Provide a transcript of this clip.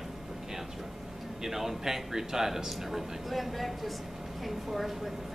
For cancer, you know, and pancreatitis and everything. Glenn Beck just came forth with the